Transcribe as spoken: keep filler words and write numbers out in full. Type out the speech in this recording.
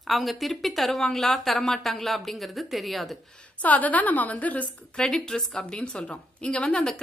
அவங்க திருப்பி தருவாங்களா தரமாட்டாங்களா அப்படிங்கிறது தெரியாது. ஸோ அதை தான் நம்ம வந்து risk, credit risk அப்படின்னு சொல்றோம். இங்க வந்து அந்த.